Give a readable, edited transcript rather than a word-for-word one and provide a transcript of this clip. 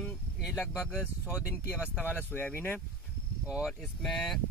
ये लगभग 100 दिन की अवस्था वाला सोयाबीन है और इसमें।